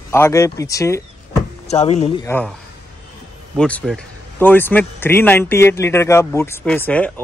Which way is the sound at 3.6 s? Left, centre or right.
Centre.